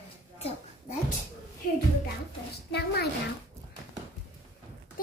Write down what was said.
So let her do a bow first. Now my bow.